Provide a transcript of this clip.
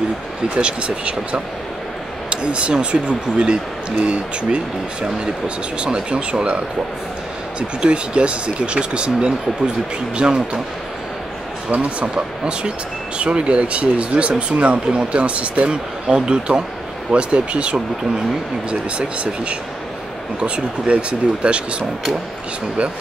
Les tâches qui s'affichent comme ça. Et ici ensuite vous pouvez les tuer, les fermer les processus en appuyant sur la croix. C'est plutôt efficace et c'est quelque chose que Symbian propose depuis bien longtemps. Vraiment sympa. Ensuite, sur le Galaxy S2, Samsung a implémenté un système en deux temps. Vous restez appuyé sur le bouton menu et vous avez ça qui s'affiche. Donc ensuite vous pouvez accéder aux tâches qui sont en cours, qui sont ouvertes.